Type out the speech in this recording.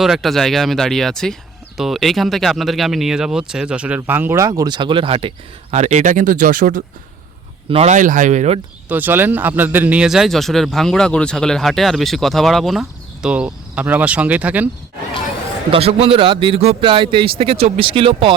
একটা জায়গায় আমি দাঁড়িয়ে আছি। তো এইখান থেকে আপনাদেরকে আমি নিয়ে যাব হচ্ছে যশোরের ভাঙ্গুড়া গরু ছাগলের হাটে। আর এটা কিন্তু যশোর নড়াইল হাইওয়ে রোড। তো চলেন আপনাদের নিয়ে যাই যশোরের ভাঙ্গুড়া গরু ছাগলের হাটে, আর বেশি কথা বাড়াবো না। তো আপনারা আমার সঙ্গেই থাকেন। দর্শক বন্ধুরা, দীর্ঘ প্রায় 23 থেকে 24 কিলো পথ।